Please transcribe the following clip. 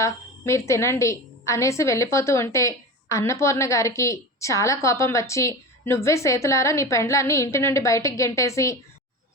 మీరు తినండి అనేసి వెళ్ళిపోతూ ఉంటే అన్నపూర్ణ గారికి చాలా కోపం వచ్చి, నువ్వే సేతులారా నీ పెండ్లాన్ని ఇంటి నుండి బయటికి గెంటేసి.